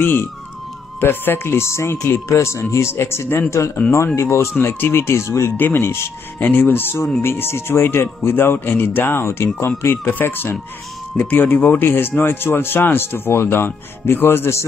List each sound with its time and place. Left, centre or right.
0.0 s speech: left
4.6 s speech: left
5.6 s speech: left
6.4 s speech: left